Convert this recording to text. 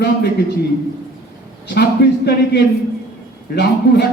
রেখেছি। 26 তারিখে রামপুরহাট।